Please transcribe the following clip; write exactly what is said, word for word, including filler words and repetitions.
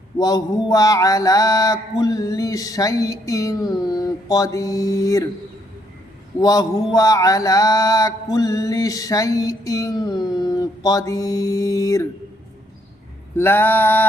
ওয়া হুয়া আলা কুল্লি শাইইন কদির। ওয়া হুয়া আলা কুল্লি শাইইন কদির। লা।